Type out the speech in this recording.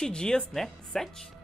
Dias, né? 7?